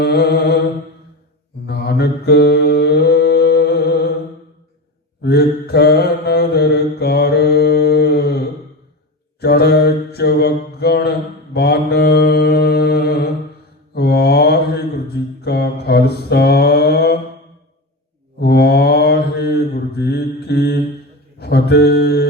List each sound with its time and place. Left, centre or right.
0.0 s mantra: left
1.6 s mantra: left
5.2 s mantra: left
18.3 s mantra: left
21.3 s a sound: left